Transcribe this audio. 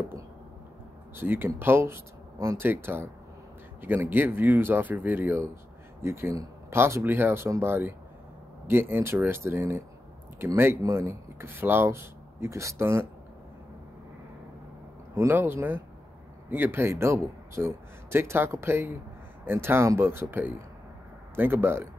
So you can post on TikTok. You're going to get views off your videos. You can possibly have somebody get interested in it. You can make money. You can floss. You can stunt. Who knows, man? You get paid double. So TikTok will pay you and Timebucks will pay you. Think about it.